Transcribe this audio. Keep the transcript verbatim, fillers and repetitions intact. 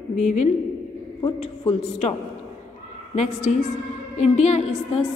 We will put full stop. Next is India is the